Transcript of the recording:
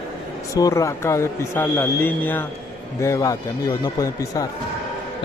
Zurra acaba de pisar la línea de bate, amigos, no pueden pisar.